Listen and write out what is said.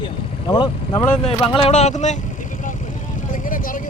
നമ്മൾ ഞങ്ങളെ എവിടെ ആക്കുന്നേ?